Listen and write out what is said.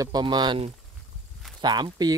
ประมาณ 3 ปี